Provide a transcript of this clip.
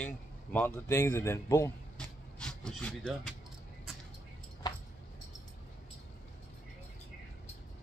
Mount the things, and then boom, we should be done.